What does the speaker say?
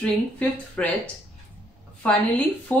String 5th fret, finally 4th.